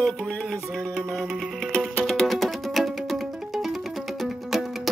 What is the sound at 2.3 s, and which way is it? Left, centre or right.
Music, centre.